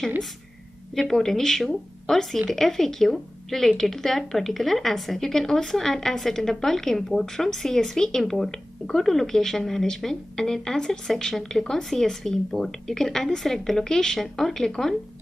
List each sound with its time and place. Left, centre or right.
0.9 s speech: centre